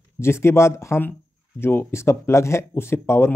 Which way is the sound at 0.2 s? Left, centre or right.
Left.